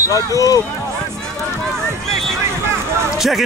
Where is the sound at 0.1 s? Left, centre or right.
Left.